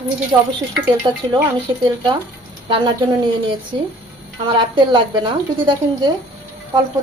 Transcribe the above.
ভেজে যে অবশিষ্ট তেলটা ছিল আমি সেই তেলটা রান্নার জন্য নিয়ে নিয়েছি। আমার আর তেল লাগবে না। যদি দেখেন যে অল্প